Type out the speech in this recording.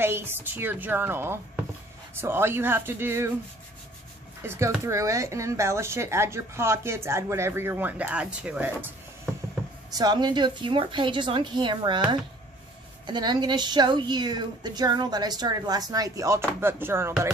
Face to your journal. So all you have to do is go through it and embellish it, add your pockets, add whatever you're wanting to add to it. So I'm going to do a few more pages on camera, and then I'm going to show you the journal that I started last night, the Altered Book journal that I